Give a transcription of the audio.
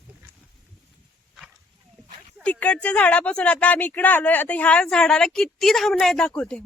तिकडच्या झाडापासून आता आम्ही इकडे आलोय. आता ह्या झाडाला किती धामणं आहेत दाखवते.